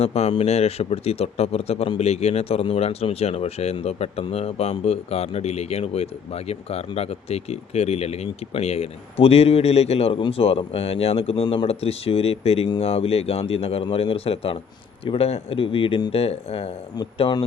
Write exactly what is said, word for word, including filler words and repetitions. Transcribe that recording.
പാമ്പിനെ രക്ഷപ്പെടുത്തി തൊട്ടപ്പുറത്തെ പറമ്പിലേക്ക് തന്നെ തുറന്നു വിടാൻ ശ്രമിച്ചതാണ്. പക്ഷേ എന്തോ പെട്ടെന്ന് പാമ്പ് കാറിന്റെ അടിയിലേക്കാണ് പോയത്. ഭാഗ്യം കാറിന്റെ അകത്തേക്ക് കയറിയില്ല, അല്ലെങ്കിൽ എനിക്ക് പണിയായേനെ. പുതിയൊരു വീഡിയോയിലേക്ക് എല്ലാവർക്കും സ്വാഗതം. ഞാൻ നിൽക്കുന്നത് നമ്മുടെ തൃശ്ശൂർ പെരിങ്ങാവിലെ ഗാന്ധി നഗർ എന്ന് പറയുന്നൊരു സ്ഥലത്താണ്. ഇവിടെ ഒരു വീടിന്റെ മുറ്റമാണ്.